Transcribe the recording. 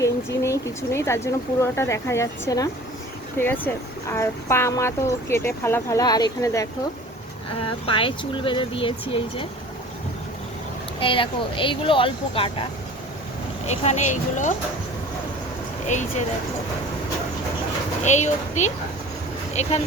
গেঞ্জি নেই, কিছু নেই, তার জন্য পুরোটা দেখা যাচ্ছে না, ঠিক আছে। আর পা মা তো কেটে ফালা ফালা। আর এখানে দেখো পায়ে চুল বেঁধে দিয়েছি, এই যে, এই দেখো, এইগুলো অল্প কাটা, এখানে এইগুলো, এই যে দেখো, এই অবধি এখান।